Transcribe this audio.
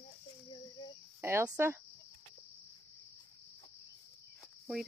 Elsa? What are you